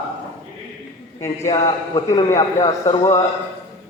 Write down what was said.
यांच्या वतीनं मी आपल्या सर्व.